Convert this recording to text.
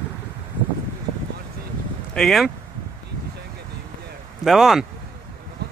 Igen? De van?